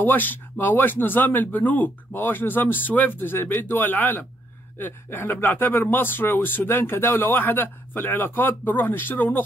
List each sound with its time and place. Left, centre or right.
0.0 s speech: left